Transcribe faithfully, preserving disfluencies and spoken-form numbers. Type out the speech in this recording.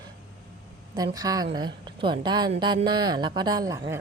ด้านข้างนะ ส่วนด้านด้านหน้าแล้วก็ด้านหลังอ่ะ